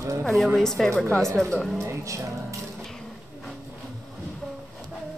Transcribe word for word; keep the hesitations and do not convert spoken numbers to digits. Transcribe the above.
I'm your least favorite cast member.